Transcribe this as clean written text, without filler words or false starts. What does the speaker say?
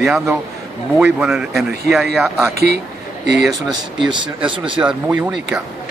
Muy buena energía aquí y es una ciudad muy única.